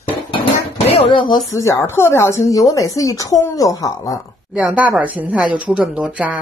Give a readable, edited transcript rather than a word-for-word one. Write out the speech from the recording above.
你看，没有任何死角，特别好清洗。我每次一冲就好了。2大把芹菜就出这么多渣。